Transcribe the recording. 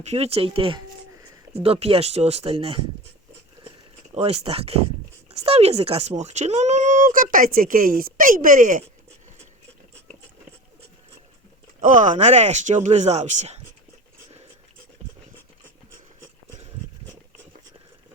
П'ються, і ти доп'єш все остальне. Ось так. Став язика смокче. Ну, ну, ну, капець якийсь. Пий бери. О, нарешті облизався.